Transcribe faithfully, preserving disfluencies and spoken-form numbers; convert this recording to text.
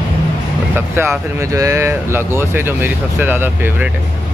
और सबसे आखिर में जो है लगोस है, जो मेरी सबसे ज़्यादा फेवरेट है।